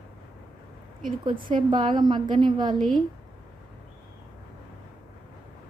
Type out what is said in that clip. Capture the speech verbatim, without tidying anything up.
ఇది కొద్దిసేపు బాగా మగ్గనివ్వాలి.